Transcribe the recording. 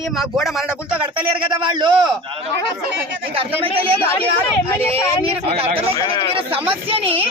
మా గోడ మన డబ్బులతో కడతలేరు కదా వాళ్ళు. మీకు అర్థమైతే లేదు. అది కాదు. అరే మీరు మీకు అర్థమైతే లేదు. మీరు సమస్యని.